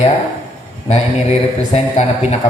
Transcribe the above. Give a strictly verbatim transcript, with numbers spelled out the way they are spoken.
Na inire-represent ka na pinaka.